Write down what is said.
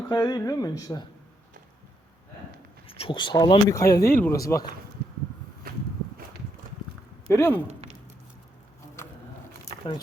Kaya değil, biliyor musun işte? Çok sağlam bir kaya değil burası bak. Görüyor musun? Yani.